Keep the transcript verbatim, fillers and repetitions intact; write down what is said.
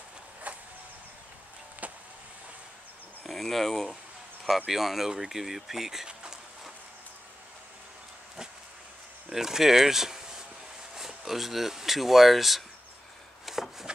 And I will pop you on over, give you a peek. It appears those are the two wires.